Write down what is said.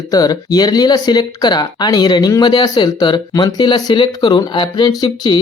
तर इयरलीला सिलेक्ट करा आणि रनिंगमध्ये असेल तर मंथलीला सिलेक्ट करून अप्रेंटिसशिपची.